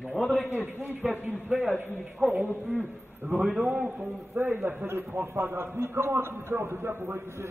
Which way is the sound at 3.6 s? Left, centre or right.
Right.